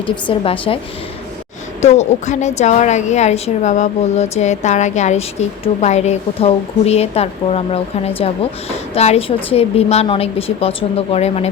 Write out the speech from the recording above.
রিলেটিভসের বাসায়। তো ওখানে যাওয়ার আগে আরিশের বাবা বলল যে তার আগে আরিশকে একটু বাইরে কোথাও ঘুরিয়ে তারপর আমরা ওখানে যাব। তো আরিশ হচ্ছে বিমান অনেক বেশি পছন্দ করে, মানে।